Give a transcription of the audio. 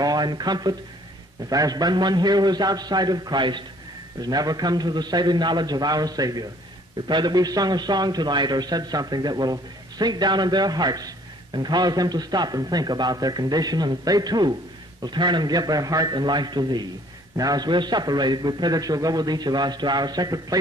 Joy and comfort. If there's been one here who is outside of Christ, who has never come to the saving knowledge of our Savior, we pray that we've sung a song tonight or said something that will sink down in their hearts and cause them to stop and think about their condition, and that they too will turn and give their heart and life to Thee. Now, as we are separated, we pray that you'll go with each of us to our separate places.